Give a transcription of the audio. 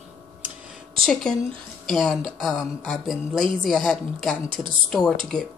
Chicken, and I've been lazy. I hadn't gotten to the store to get